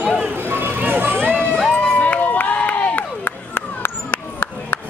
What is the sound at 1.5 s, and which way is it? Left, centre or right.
Crowd, left.